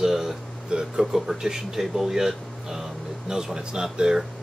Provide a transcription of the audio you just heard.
The Coco partition table yet. It knows when it's not there.